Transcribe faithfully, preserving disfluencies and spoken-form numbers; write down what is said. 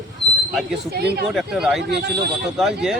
আজকে supreme court একটা রায় দিয়েছিল গতকাল যে।